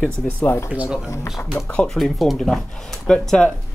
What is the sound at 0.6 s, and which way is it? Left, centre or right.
Speech, centre.